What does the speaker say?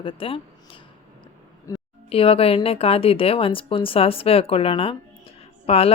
ಆಗುತ್ತೆ. ಇವಾಗ ಎಣ್ಣೆ ಕಾದಿದೆ, 1 ಸ್ಪೂನ್ ಸಾಸಿವೆ ಹಾಕ್ಕೊಳ್ಳೋಣ. ಪಾಲಕ್.